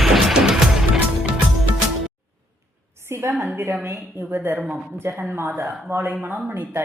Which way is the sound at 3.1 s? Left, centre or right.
Right.